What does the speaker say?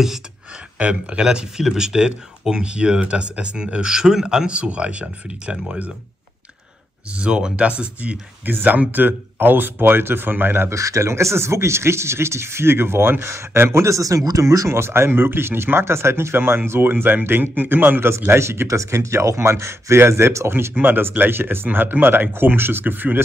Echt relativ viele bestellt, um hier das Essen schön anzureichern für die kleinen Mäuse. So, und das ist die gesamte Ausbeute von meiner Bestellung. Es ist wirklich richtig, richtig viel geworden. Und es ist eine gute Mischung aus allem Möglichen. Ich mag das halt nicht, wenn man so in seinem Denken immer nur das Gleiche gibt. Das kennt ihr auch. Man will ja selbst auch nicht immer das Gleiche essen. Man hat immer da ein komisches Gefühl. Und